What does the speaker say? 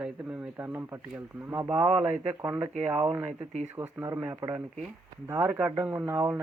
అయితే మేమైతే అన్నం పట్టుకెళ్తున్నాం. మా బావాలు అయితే కొండకి ఆవులను అయితే తీసుకొస్తున్నారు మేపడానికి. దారికి అడ్డంగా ఉన్న ఆవులను.